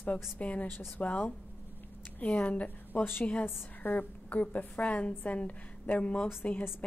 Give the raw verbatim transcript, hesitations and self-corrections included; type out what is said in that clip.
Spoke Spanish as well. And well, she has her group of friends, and they're mostly Hispanic.